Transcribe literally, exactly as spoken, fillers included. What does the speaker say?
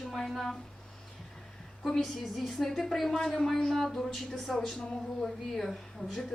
Майна. Комісії здійснити приймання майна, доручити селищному голові вжити.